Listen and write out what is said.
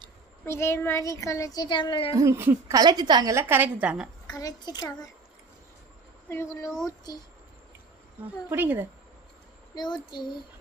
இதே மாதிரி கலைச்சிட்டாங்களே. கலைச்சிட்டாங்கல்ல, கரைச்சிட்டாங்க. கரைச்சிட்டாங்க. இதுக்குள்ள ஊற்றி. புடிங்குது. ஊற்றி.